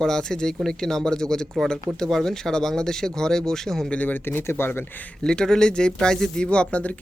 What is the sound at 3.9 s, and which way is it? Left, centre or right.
Speech, left.